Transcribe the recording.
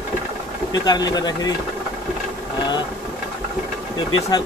त्यो कारणले गर्दाखेरि त्यो बेसार।